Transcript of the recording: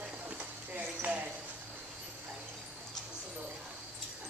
Very good. Just a little.